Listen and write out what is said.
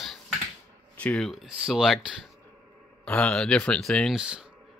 To select different things.